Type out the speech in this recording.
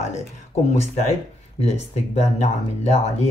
عليك. كن مستعد لاستقبال نعم الله عليك.